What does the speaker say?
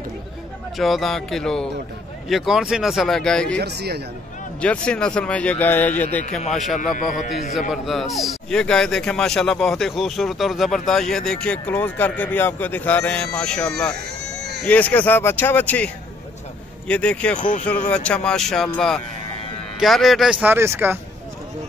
14 kilo. ये कौन सी नस्ल है गाय की? जर्सी है जान। जर्सी नस्ल में ये गाय है। ये देखें माशाल्लाह बहुत ही ज़बरदस्त। ये गाय देखें माशाल्लाह बहुत ही खूबसूरत और ज़बरदस्त। ये देखिए क्लोज करके भी आपको दिखा रहे हैं माशाल्लाह। ये इसके साथ बच्चा बच्ची, ये देखिए खूबसूरत बच्चा माशाल्लाह। क्या रेट है सर इसका?